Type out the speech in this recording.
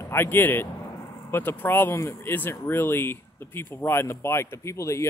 I get it, but the problem isn't really the people riding the bike. The people that you